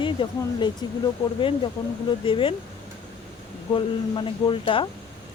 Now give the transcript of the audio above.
যখন লেচিগুলো করবেন, যখনগুলো দেবেন গোল মানে গোলটা।